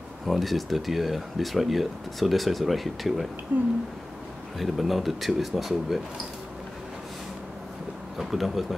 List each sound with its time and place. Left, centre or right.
0.3 s speech: centre
3.5 s speech: right
4.6 s speech: centre
8.2 s speech: centre